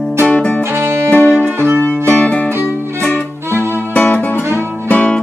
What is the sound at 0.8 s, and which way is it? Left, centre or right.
Music, right.